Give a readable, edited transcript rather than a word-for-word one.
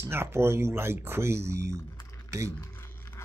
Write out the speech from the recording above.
Snap on you like crazy, you big.